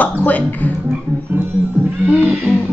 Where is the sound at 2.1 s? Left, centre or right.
Centre.